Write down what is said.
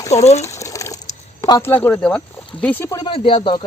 তরল পাতলা করে দেওয়ার, বেশি পরিমাণে দেওয়ার দরকার।